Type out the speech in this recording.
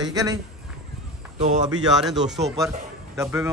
ठीक है नहीं? तो अभी जा रहे हैं दोस्तों ऊपर डब्बे में।